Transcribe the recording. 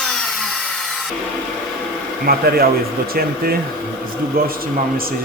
Materiał jest docięty, z długości mamy